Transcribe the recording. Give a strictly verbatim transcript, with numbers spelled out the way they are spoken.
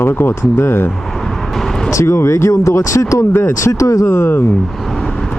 나갈 것 같은데 지금 외기 온도가 칠 도인데 칠 도에서는.